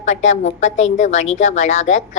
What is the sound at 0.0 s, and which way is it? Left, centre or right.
A woman's voice, left.